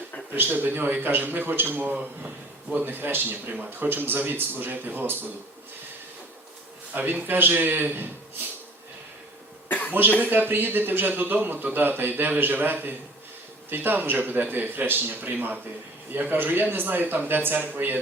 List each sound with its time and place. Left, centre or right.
0.3 s a man's voice: right
2.7 s speech: right
6.9 s speech: right
9.6 s cough: left
10.2 s a man's voice: right